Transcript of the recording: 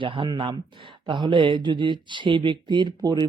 জাহান্নাম, তাহলে যদি সেই ব্যক্তির